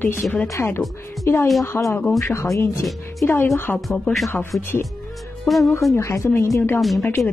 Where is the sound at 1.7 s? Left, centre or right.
Left.